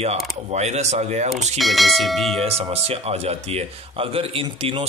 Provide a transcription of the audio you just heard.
Virus आ गया, उसकी वजह से भी यह समस्या आ जाती है। अगर इन तीनों